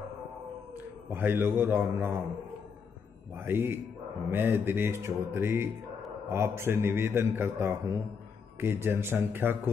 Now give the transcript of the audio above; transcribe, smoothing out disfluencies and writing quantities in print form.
भाई लोगों राम राम। भाई मैं दिनेश चौधरी आपसे निवेदन करता हूँ कि जनसंख्या को।